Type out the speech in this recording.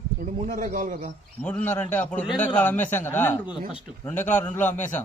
ఇప్పుడు 3.5 కావాలి కదా. 3.5 అంటే అప్పుడు 2 ఎకరాలు అమ్మేశాం కదా. ఫస్ట్ 2 ఎకరాలు 2లో అమ్మేశాం.